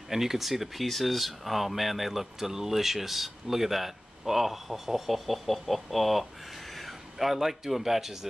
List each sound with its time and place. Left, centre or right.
0.1 s speech: centre